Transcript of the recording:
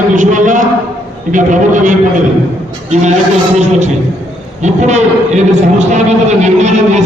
కృషి వల్ల ఇక ప్రభుత్వం ఏర్పడ్డది. ఈ నాయకుల కృషి వచ్చి ఇప్పుడు ఏది సంస్థాగత నిర్మాణం.